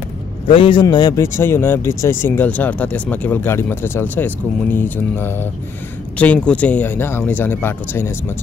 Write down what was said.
र यो जुन नयाँ ब्रिज छ, यो नयाँ ब्रिज चाहिँ सिङ्गल छ, अर्थात् यसमा केवल गाडी मात्रै चल्छ। यसको मुनि जुन ट्रेनको चाहिँ हैन आउने जाने बाटो छैन यसमा।